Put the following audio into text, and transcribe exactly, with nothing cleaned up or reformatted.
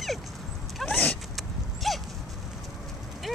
Come on. Get.